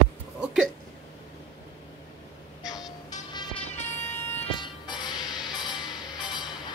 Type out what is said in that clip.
Okay.